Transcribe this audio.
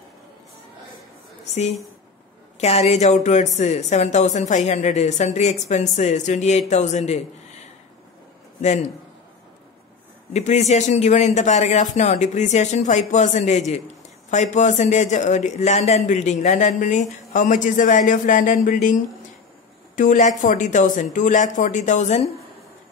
See, carriage outwards 7,500, sundry expense 28,000. Then depreciation given in the paragraph now, depreciation 5 percentage, 5 percentage, land and building. Land and building, how much is the value of land and building? 2,40,000, 2,40,000.